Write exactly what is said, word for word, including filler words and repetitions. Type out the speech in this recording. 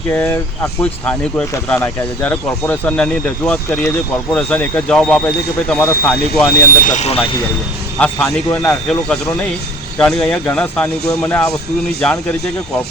કે આ કોઈક સ્થાનિકોએ કચરા નાખ્યા છે. જ્યારે કોર્પોરેશનને એની રજૂઆત કરીએ છીએ, કોર્પોરેશન એક જ જવાબ આપે છે કે ભાઈ, તમારા સ્થાનિકો આની અંદર કચરો નાખી જાય છે. આ સ્થાનિકોએ નાખેલો કચરો નહીં, કારણ કે અહીંયા ઘણા સ્થાનિકોએ મને આ વસ્તુની જાણ કરી છે કે.